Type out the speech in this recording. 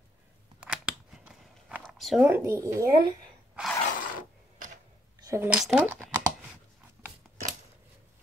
Så, det är en. Så har vi nästa.